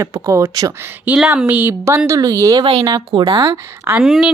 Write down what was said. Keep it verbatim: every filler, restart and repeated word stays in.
చెప్పుకోవచ్చు. ఇలా మీ ఇబ్బందులు ఏవైనా కూడా అన్ని.